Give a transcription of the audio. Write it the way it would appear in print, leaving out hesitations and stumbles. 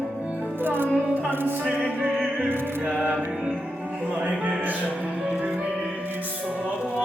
그 탄생을 나는 너에게 있어.